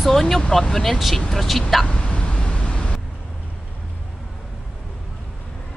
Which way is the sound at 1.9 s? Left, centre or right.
Left.